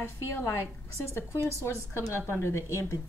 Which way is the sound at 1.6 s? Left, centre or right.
Left.